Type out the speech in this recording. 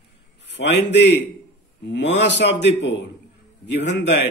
Find the mass of the pole given that.